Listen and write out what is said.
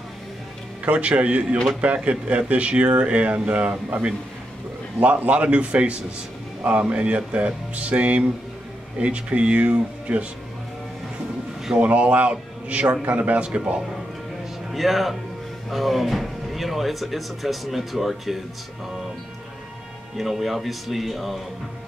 Coach, you look back at this year, and I mean, a lot of new faces, and yet that same HPU just going all out, sharp kind of basketball. Yeah, you know, it's a testament to our kids. You know, we obviously